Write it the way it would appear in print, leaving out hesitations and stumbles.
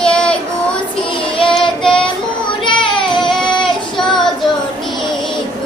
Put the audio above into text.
গুছিয়ে দে মুরে সজনী।